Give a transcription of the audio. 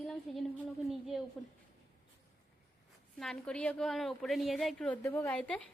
দিলাম, সেই জন্য ভালো ওকে নিজে উপরে স্নান করিয়ে ওকে ভালো উপরে নিয়ে যায়, একটু রোদ দেবো গায়েতে।